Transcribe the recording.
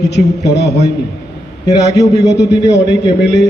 কিছু করা হয়নি। এর আগেও বিগত দিনে অনেক এমএলএ।